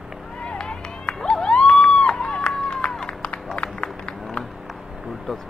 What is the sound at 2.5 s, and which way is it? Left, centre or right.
Run, left.